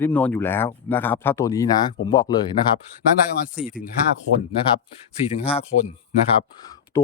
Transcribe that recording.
นิ่มนวลอยู่แล้วนะครับ ถ้าตัวนี้นะ ผมบอกเลยนะครับ นั่งได้ประมาณ 4-5 คนนะครับ 4-5 คนนะครับ